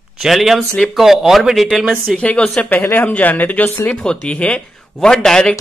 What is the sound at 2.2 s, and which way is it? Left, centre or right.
Speech, left.